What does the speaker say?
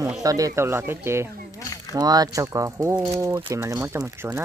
Mus tau dej tau los thiab ces muab tsaug kom huv ces mam li muab coj mus tsuav na.